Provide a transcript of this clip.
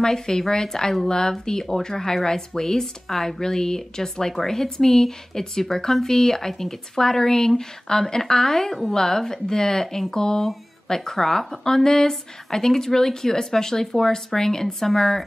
My favorites. I love the ultra high rise waist. I really just like where it hits me. It's super comfy. I think it's flattering. And I love the ankle like crop on this. I think it's really cute, especially for spring and summer.